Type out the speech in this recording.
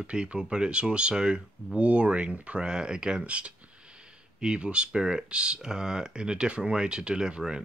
People, but it's also warring prayer against evil spirits in a different way to deliverance.